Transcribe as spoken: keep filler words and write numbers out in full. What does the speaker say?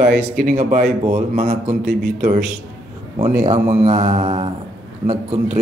Guys, kini nga Bible, mga contributors mo ni ang mga nag-contribute.